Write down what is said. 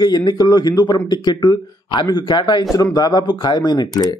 ఎన్నికల్లో హిందూపురం టిక్కెట్టు ఆమెకు కేటాయించడం దాదాపు ఖాయమైనట్లే.